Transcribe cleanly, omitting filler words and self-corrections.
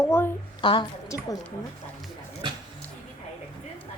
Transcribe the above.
아, 찍고 있구나.